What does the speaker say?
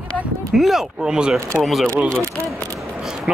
No! We're almost there. We're almost there. We're almost there.